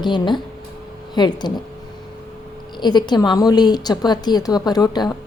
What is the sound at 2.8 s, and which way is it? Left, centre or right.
A woman's voice, centre.